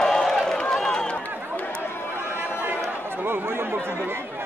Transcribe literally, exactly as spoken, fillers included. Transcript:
Parce que loolu mooy yombal football.